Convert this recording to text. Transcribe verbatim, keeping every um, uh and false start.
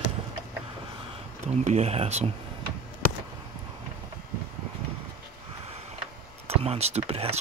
Don't be a hassle. Come on, stupid hassle.